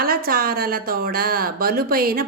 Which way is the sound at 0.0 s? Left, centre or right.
Right.